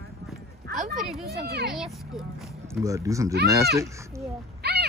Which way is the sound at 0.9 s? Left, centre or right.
Centre.